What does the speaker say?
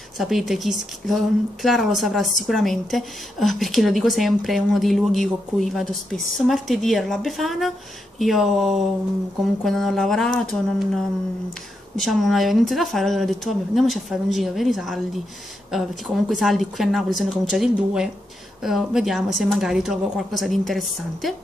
Sapete, Clara lo saprà sicuramente, perché lo dico sempre, è uno dei luoghi con cui vado spesso. Martedì era la Befana, io comunque non ho lavorato, diciamo non avevo niente da fare, allora ho detto vabbè, andiamoci a fare un giro per i saldi, perché comunque i saldi qui a Napoli sono cominciati il 2, vediamo se magari trovo qualcosa di interessante.